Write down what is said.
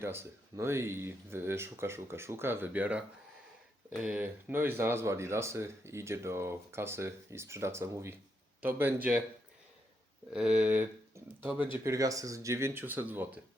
Adidasy. No i szuka, szuka, szuka, wybiera. No i znalazła adidasy, idzie do kasy i sprzedawca mówi: to będzie pierwiastek z 900 zł.